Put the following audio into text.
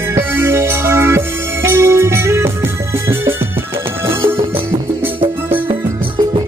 (no speech)